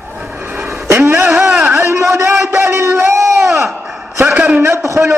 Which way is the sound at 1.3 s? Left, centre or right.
Centre.